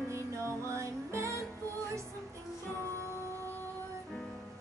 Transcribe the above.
Know I'm meant for something more.